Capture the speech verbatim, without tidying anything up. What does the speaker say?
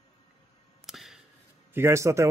If you guys thought that